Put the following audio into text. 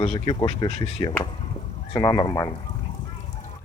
Лежаків коштує 6 євро. Ціна нормальна.